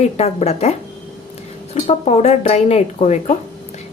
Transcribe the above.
ಹಿಟ್ಟಾಗ್ಬಿಡತ್ತೆ. ಸ್ವಲ್ಪ ಪೌಡರ್ ಡ್ರೈನೇ ಇಟ್ಕೋಬೇಕು.